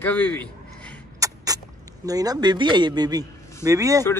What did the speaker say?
कभी भी नहीं ना, बेबी है ये, बेबी बेबी है। छोटे।